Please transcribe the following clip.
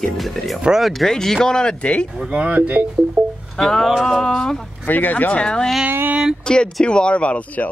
Get into the video. Bro, Dre, you going on a date? We're going on a date. Get water bottles. Where you guys going? I'm chilling. She had 2 water bottles, chill.